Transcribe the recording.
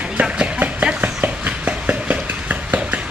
はい、よし。